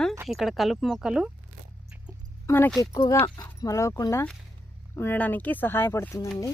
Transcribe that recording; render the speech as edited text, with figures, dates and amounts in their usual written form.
ఇక్కడ కలుపు మొక్కలు మనకు ఎక్కువగా మొలవకుండా ఉండడానికి సహాయపడుతుందండి.